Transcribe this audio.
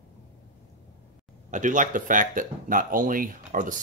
I do like the fact that not only are the